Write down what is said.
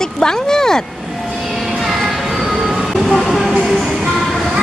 Banget.